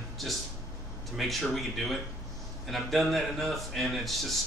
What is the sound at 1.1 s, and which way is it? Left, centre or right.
A man's voice, centre.